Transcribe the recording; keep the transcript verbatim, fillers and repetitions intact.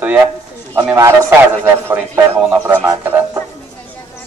Ami mára százezer forint per hónapra emelkedett.